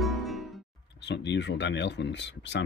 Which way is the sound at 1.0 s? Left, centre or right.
Left.